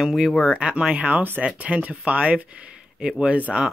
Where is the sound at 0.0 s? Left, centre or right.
Centre.